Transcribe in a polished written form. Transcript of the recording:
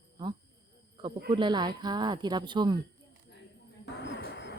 เนาะ ขอบพระคุณหลาย ๆ ค่ะ ที่รับชม